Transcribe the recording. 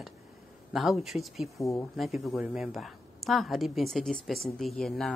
Now how we treat people, now people go remember. Ah, had it been said this person dey here now.